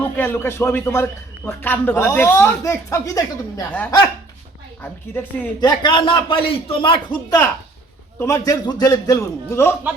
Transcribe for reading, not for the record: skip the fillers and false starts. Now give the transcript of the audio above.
লুকে লুকে সবই তোমার কাণ্ড গুলো দেখছি। দেখছো কি দেখছো তুমি? হ্যাঁ? আমি কি দেখছি? টাকা না পাইলেই তোমার খুদ্া তোমার jail jail jail, বুঝো?